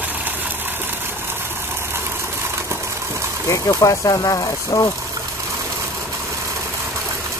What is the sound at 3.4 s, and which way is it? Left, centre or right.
Speech, left.